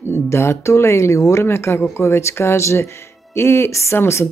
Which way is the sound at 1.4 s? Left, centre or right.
Left.